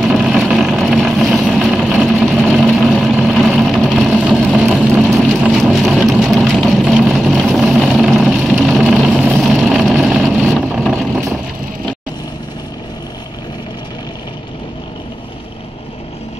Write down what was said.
(no speech)